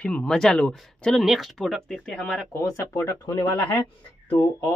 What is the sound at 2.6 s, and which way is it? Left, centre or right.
Speech, left.